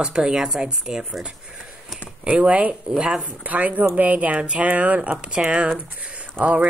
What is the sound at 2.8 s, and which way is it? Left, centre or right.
Speech, centre.